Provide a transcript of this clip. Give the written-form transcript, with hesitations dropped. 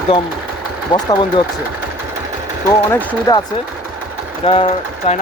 একদম বস্তাবন্দি হচ্ছে। তো অনেক সুবিধা আছে এটা চায়না।